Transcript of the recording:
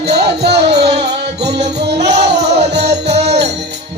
गुलगुला बोलत.